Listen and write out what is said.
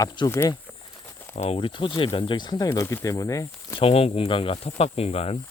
앞쪽에 우리 토지의 면적이 상당히 넓기 때문에 정원 공간과 텃밭 공간.